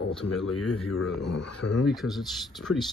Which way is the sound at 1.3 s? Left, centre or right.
Left.